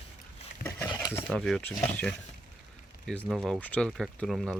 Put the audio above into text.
W zestawie oczywiście jest nowa uszczelka, którą należy